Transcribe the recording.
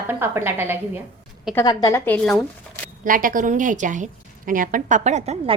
आपण पापड लाटायला घेऊया. एका कागदाला तेल लावून लाट्या करून घ्यायच्या आहेत आणि आपण पापड आता लाट.